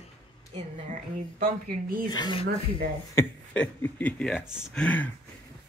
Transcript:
In there, and you bump your knees on the Murphy bed. Yes.